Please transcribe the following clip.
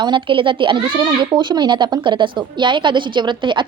श्रावणात केले जाते आणि दुसरे म्हणजे पौष महिन्यात आपण करत असतो. या एकादशीचे व्रत हे.